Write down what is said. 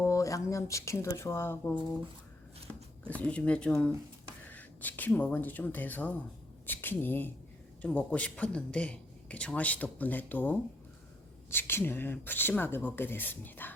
양념치킨도 좋아하고, 그래서 요즘에 좀 치킨 먹은 지 좀 돼서 치킨이 좀 먹고 싶었는데 이렇게 정아씨 덕분에 또 치킨을 푸짐하게 먹게 됐습니다.